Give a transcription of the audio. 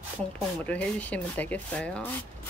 퐁퐁으로 해주시면 되겠어요.